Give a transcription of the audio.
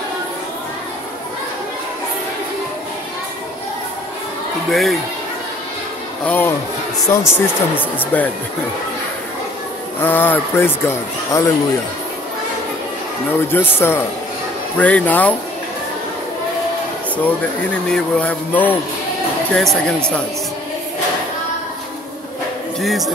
Today, our sound system is bad. Ah, praise God. Hallelujah. Now we just pray now so the enemy will have no chance against us. Jesus.